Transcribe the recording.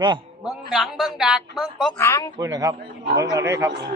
เนาะ เบิ่งดังเบิ่งดากเบิ่งกกหาง พูดนะครับ เบิ่งเอาเลยครับ